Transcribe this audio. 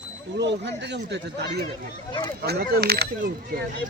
ওগুলো ওখান থেকে উঠেছে দাঁড়িয়ে দাঁড়িয়ে, আমরা তো নিচ থেকে উঠতে।